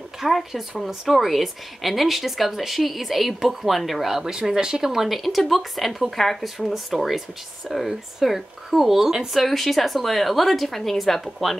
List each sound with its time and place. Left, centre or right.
0.2 s speech: centre
4.2 s speech: centre
5.0 s speech: centre